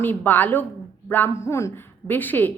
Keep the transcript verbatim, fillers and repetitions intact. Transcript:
বালক ব্রাহ্মণ বেশে।